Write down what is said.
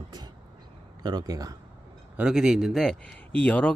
여러 개가 여러 개 돼 있는데 이 여러